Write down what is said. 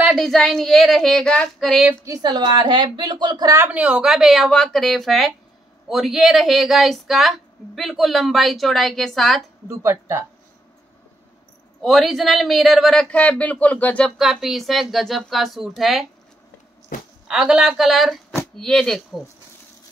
Design ये रहेगा, crepe की सलवार है, बिल्कुल खराब नहीं होगा भैया, वह क्रेप है। और ये रहेगा इसका बिल्कुल लंबाई चौड़ाई के साथ दुपट्टा, original mirror work है, बिल्कुल गजब का पीस है, गजब का सूट है। अगला कलर ये देखो।